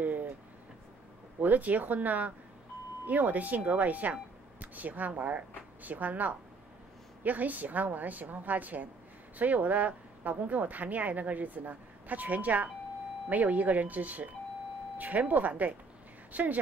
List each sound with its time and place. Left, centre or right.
0.0 s vehicle: right
1.4 s speech: right